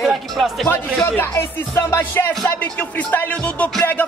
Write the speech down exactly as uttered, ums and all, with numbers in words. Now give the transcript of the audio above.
Track pra você Pode jogar esse samba, xé, sabe que o freestyle do Duprega.